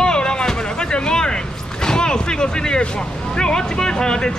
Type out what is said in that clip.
有人爱无来？要食我咧，我有水无水你会看。你我一尾菜就。